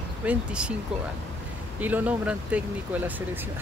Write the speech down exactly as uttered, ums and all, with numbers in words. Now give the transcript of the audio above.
veinticinco años. Y lo nombran técnico de la selección.